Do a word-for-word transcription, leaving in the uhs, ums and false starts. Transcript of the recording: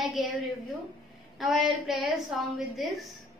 I gave review. Now I will play a song with this.